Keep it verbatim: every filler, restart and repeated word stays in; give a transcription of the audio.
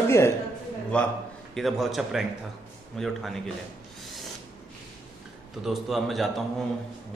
दिया है, वाह, ये तो बहुत अच्छा प्रैंक था मुझे उठाने के लिए। तो दोस्तों अब मैं जाता हूँ।